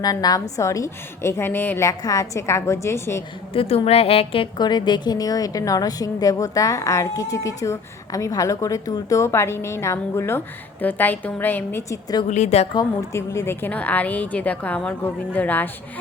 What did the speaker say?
ওনার নাম সরি, এখানে লেখা আছে কাগজে সে। তো তোমরা এক এক করে দেখে নিও। এটা নরসিংহ দেবতা। আর কিছু কিছু আমি ভালো করে তুলতেও পারিনি নামগুলো, তো তাই তোমরা এমনি চিত্রগুলি দেখো, মূর্তিগুলি দেখে নাও। আর এই যে দেখো আমার গোবিন্দ রাস।